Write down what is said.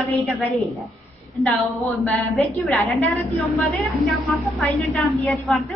அவையிட்ட வரையில இந்த வெற்றி விழா 2009 5ஆம் மாசம் 18ஆம் தேதி வந்து.